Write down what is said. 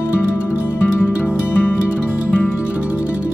(no speech)